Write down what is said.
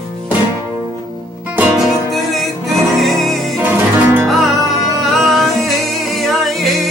Ay, ay.